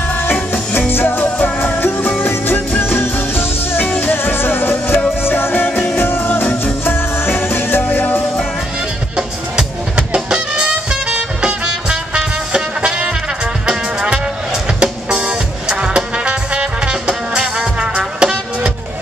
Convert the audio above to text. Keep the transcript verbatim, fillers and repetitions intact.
Look so fine. Come on and twist a little closer now. Twist a little closer. Let me know that you're mine. Let me know you're mine.